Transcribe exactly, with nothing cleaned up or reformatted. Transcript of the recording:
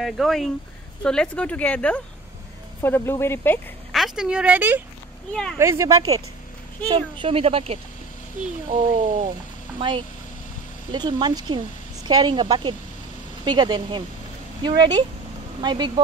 Are going. So let's go together for the blueberry pick. Ashton, you ready? Yeah. Where's your bucket? Here. Show, show me the bucket. Here. Oh, my little munchkin is carrying a bucket bigger than him. You ready, my big boy?